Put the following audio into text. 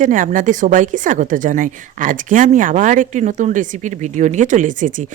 আপনাদের সবাইকে স্বাগত জানাই। আজকে আমি আবার একটি নতুন রেসিপির ভিডিও নিয়ে চলে এসেছি।